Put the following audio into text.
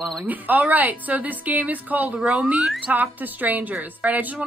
Blowing. All right, so this game is called Romeet Talk to Strangers. All right, I just want